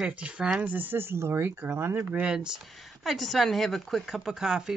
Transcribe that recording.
Crafty friends, this is Lori, Girl on the Ridge. I just wanted to have a quick cup of coffee.